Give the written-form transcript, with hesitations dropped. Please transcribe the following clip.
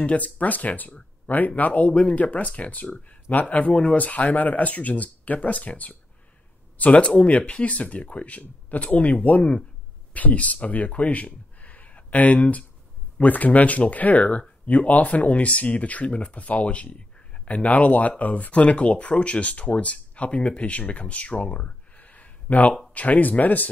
Gets breast cancer, right? Not all women get breast cancer. Not everyone who has high amount of estrogens get breast cancer. So that's only a piece of the equation. That's only one piece of the equation. And with conventional care, you often only see the treatment of pathology and not a lot of clinical approaches towards helping the patient become stronger. Now, Chinese medicine